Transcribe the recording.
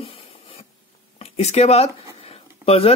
इसके बाद पजल।